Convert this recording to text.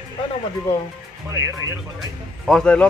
खै नम्बर दिप। हस् दाइ, ल।